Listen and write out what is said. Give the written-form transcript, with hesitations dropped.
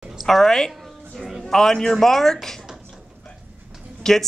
All right, on your mark, get